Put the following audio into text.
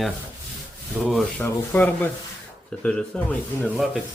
Другого шару фарби. Це той же самий Інен латекс.